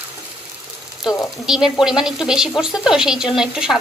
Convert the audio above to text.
তো ডিমের পরিমাণ একটু বেশি পড়ছে, তো সেই জন্য একটু সাদা।